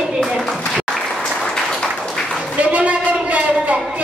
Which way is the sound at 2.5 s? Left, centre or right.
Right.